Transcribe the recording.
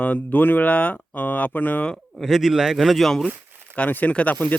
दोन वेळा आपण हे दिलं आहे घनजीवामृत, कारण शेणखत आपण देत.